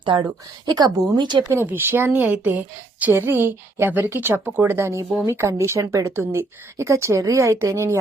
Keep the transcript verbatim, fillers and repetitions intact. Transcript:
చెప్తాడు. ఇక భూమి చెప్పిన విషయాన్ని అయితే చెర్రీ ఎవరికి చెప్పకూడదని భూమి కండిషన్ పెడుతుంది. ఇక చెర్రీ అయితే నేను.